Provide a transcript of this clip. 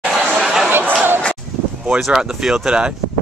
Boys are out in the field today.